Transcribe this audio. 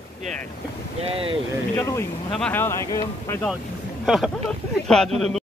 耶！耶！你叫录影，我们他妈还要来一个用拍照的机器。对啊，就是录。